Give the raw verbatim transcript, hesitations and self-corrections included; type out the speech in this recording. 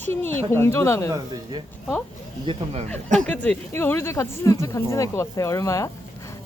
신이 공존하는. 탐나는데 이게? 어? 이게 탐나는데? 그치? 이거 우리들 같이 신으면 좀 간지날 것 같아. 얼마야?